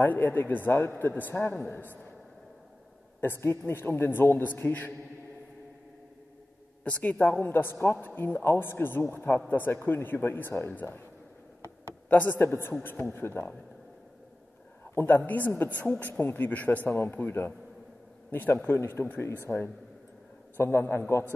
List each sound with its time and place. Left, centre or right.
0.0 s speech: left
3.2 s a woman's voice: left
6.8 s a woman's voice: left
12.1 s speech: left
15.0 s a woman's voice: left